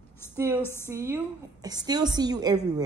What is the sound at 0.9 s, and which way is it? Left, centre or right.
A woman's voice, centre.